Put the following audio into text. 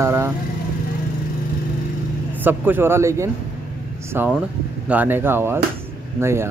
आ रहा, सब कुछ हो रहा, लेकिन साउंड गाने का आवाज़ नहीं आ।